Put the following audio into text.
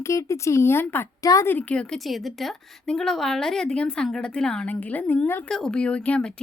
ചെയ്യാൻ പറ്റാതിരിക്കുകയൊക്കെ ചെയ്തിട്ട് നിങ്ങൾ വളരെയധികം സങ്കടത്തിലാണെങ്കിൽ നിങ്ങൾക്ക് ഉപയോഗിക്കാൻ പറ്റിയ.